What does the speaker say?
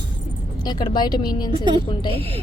ఇక్కడ బయట మీనియన్స్ ఎందుకుంటాయి?